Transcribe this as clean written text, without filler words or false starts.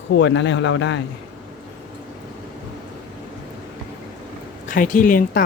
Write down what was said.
ข่วนอะไรของเราได้ ใครที่เลี้ยงเต่า